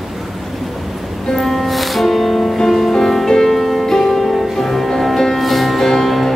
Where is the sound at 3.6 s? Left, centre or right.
Centre.